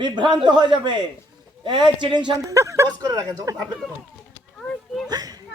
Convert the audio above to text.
বিভ্রান্ত হয়ে যাবে। এই চিটিং। পজ করে রাখেন, যখন মারবে তখন।